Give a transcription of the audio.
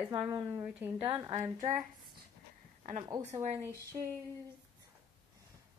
Is my morning routine done? I am dressed and I'm also wearing these shoes.